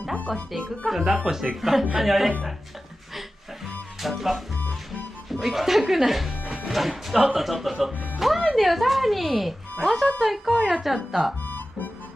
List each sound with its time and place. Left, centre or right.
0.8 s speech: centre
4.0 s speech: centre
11.4 s music: left